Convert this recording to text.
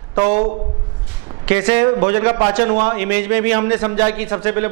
तो कैसे भोजन का पाचन हुआ, इमेज में भी हमने समझा कि सबसे पहले।